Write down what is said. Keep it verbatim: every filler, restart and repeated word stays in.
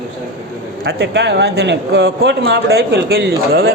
હા, તે કાંઈ વાંધો નહીં, કો- કોર્ટમાં આપણે અપીલ કરી લઈશું હવે.